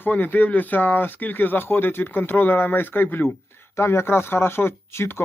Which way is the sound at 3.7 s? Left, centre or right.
Left.